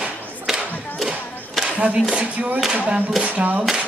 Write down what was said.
Having secured the bamboo staves